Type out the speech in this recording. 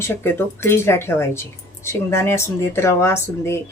शक्यतो फ्रीजला ठेवायचे. शेंगदाणे असून देत, रवा असून दे.